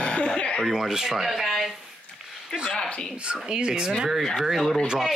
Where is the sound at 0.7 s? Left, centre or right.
Centre.